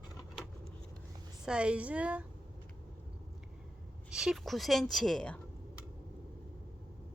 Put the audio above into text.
사이즈 19cm예요.